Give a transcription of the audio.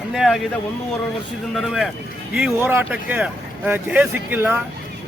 ಅನ್ಯಾಯ ಆಗಿದೆ. 1.5 ವರ್ಷದಿಂದನೂ ಈ ಹೋರಾಟಕ್ಕೆ ಜಯ ಸಿಕ್ಕಿಲ್ಲ.